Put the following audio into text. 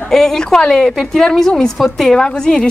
E il quale per tirarmi su mi sfotteva, così.